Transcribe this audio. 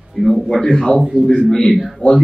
You know, how food is made, all.